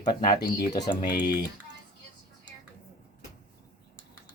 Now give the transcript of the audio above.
Lipat natin dito sa may.